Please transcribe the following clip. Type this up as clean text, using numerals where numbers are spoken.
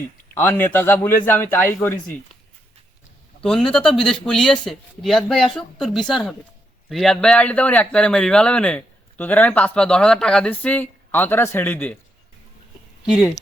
আমার নেতা যা বলেছে আমি তাই করেছি। তোর নেতা তো বিদেশ পালিয়েছে, রিয়াদ ভাই আসুক, তোর বিচার হবে। রিয়াদ ভাই আসলে তো আমার একতারে মেরে ফেলাবে না। তোদের আমি 5 5 10,000 টাকা দিচ্ছি, আমার তোরা ছেড়ে দে। কি রে?